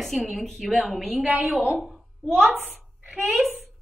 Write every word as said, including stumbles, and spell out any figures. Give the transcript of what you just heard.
姓名提问，我们应该用 What's his